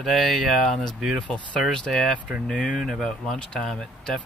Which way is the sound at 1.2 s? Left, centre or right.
Centre.